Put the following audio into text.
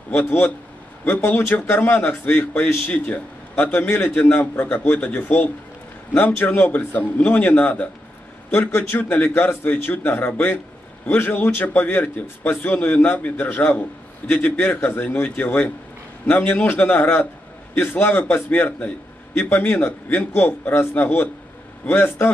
Вот-вот. Вы получше в карманах своих поищите, а то мелите нам про какой-то дефолт. Нам, чернобыльцам, много не надо. Только чуть на лекарства и чуть на гробы. Вы же лучше поверьте в спасенную нами державу, где теперь хозяйнуете вы. Нам не нужно наград и славы посмертной, и поминок, венков раз на год. Вы оставьте.